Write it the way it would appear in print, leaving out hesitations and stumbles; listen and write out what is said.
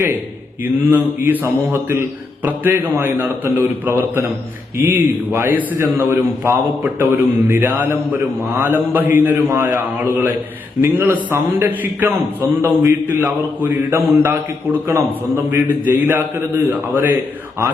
ഇന്ന് ഈ സമൂഹത്തിൽ പ്രത്യേകമായി നടത്തേണ്ട ഒരു പ്രവർത്തനം, ഈ വയസ്സ് ചെന്നവരും പാവപ്പെട്ടവരും നിരാലംബരും ആലംബഹീനരുമായ ആളുകളെ നിങ്ങൾ സംരക്ഷിക്കണം. സ്വന്തം വീട്ടിൽ അവർക്കൊരു ഇടമുണ്ടാക്കി കൊടുക്കണം. സ്വന്തം വീട് ജയിലാക്കരുത്. അവരെ.